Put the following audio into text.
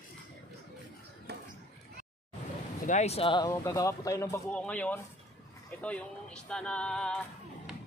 So guys, gagawa po tayo ng bagoong ngayon. Ito yung isda na.